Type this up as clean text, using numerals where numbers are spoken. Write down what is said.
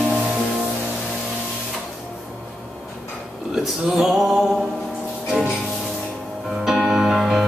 It's a long day.